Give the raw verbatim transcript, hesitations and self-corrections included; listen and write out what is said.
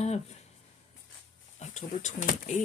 October twenty-eighth.